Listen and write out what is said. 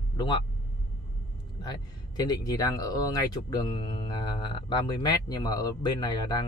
đúng không ạ? Đấy, Thiên Định thì đang ở ngay trục đường 30m, nhưng mà ở bên này là đang.